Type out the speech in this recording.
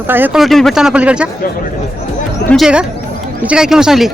आता हे क्वालिटी भेटता ना पलीकडच्या? तुमची आहे का? हिची काय किंमत सांगली?